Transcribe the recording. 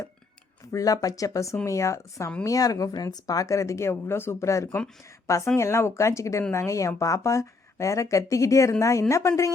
ஃபுல்லாக பச்சை பசுமையாக செம்மையாக இருக்கும் ஃப்ரெண்ட்ஸ். பார்க்குறதுக்கே எவ்வளோ சூப்பராக இருக்கும். பசங்க எல்லாம் உட்காந்துக்கிட்டு இருந்தாங்க. என் பாப்பா வேற கத்திக்கிட்டே இருந்தா, என்ன பண்ணுறீங்க?